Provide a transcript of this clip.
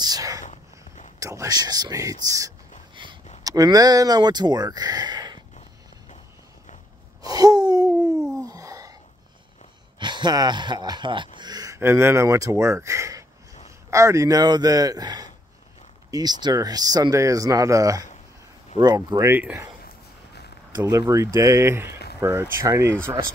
Delicious meats. And then I went to work. Whew. And then I went to work. I already know that Easter Sunday is not a real great delivery day for a Chinese restaurant.